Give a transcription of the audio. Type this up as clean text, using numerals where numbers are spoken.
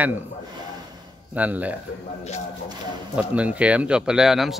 น นั่นแหละ หมดหนึ่งเข็มจบไปแล้วน้ำ